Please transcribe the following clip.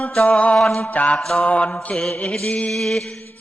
จรจากดอนเจดีย์